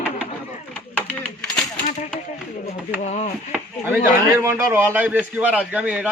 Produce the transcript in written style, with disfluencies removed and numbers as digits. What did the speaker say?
আমি Jahangir Mondal, wild life rescuer. আজকে আমি।